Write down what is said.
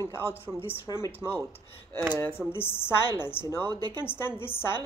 Out from this hermit mode, from this silence, you know, they can stand this silence.